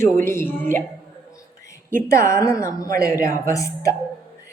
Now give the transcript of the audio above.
ജോലിയില്ല. ഇതാണ് നമ്മളെ ഒരവസ്ഥ.